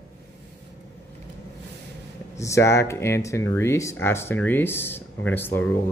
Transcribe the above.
Zach Aston Reese. I'm going to slow roll.